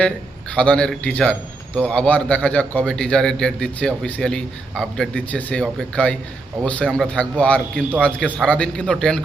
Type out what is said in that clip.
খাদানের teaser. তো আবার দেখা যাক কবে টিজারের ডেট দিচ্ছে, অফিসিয়ালি আপডেট দিচ্ছে, সেই অপেক্ষায় অবশ্যই আমরা থাকবো। আর কিন্তু আজকে সারাদিন কিন্তু ট্রেন্ড।